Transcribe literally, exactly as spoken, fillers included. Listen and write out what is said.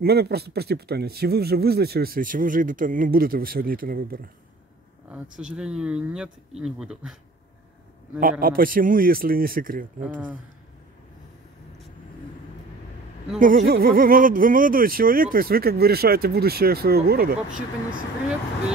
У мене просто прості питання. Чи ви вже визначилися, чи ви вже йдете, ну, будете ви сьогодні йти на вибори? А, К сожалению, нет и не буду. А, а почему, если не секрет? Ну, А, ну, вы, вы, вы, вы, молод- вы молодой человек, то есть вы как бы решаете будущее своего города. Вообще-то не секрет.